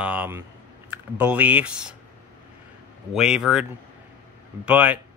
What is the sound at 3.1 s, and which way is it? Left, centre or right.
Speech, centre.